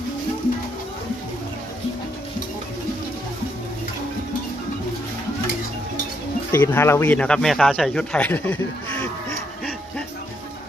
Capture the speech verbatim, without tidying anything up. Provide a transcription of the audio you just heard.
ตีนฮาโลวีนนะครับแม่ค้าใส่ชุดไทย